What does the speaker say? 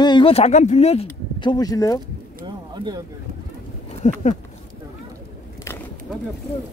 이거 잠깐 빌려줘 보실래요? 안 돼요, 안 돼요.